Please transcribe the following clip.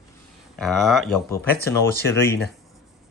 Đó, dòng Professional Series nè.